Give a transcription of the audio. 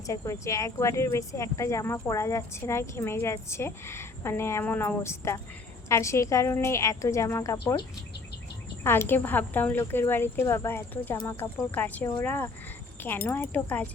করছে। একবারের বেশি একটা জামা পরা যাচ্ছে না, ঘেমে যাচ্ছে, মানে এমন অবস্থা। আর সেই কারণেই এত জামা কাপড়। আগে ভাবতাম লোকের বাড়িতে বাবা এত জামা কাপড় কাচে ওরা, কেন এত কাচে?